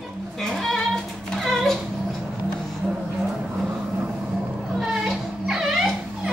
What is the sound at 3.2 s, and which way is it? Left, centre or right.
Vehicle, centre.